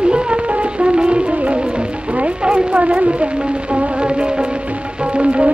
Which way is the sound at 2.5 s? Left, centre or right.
Right.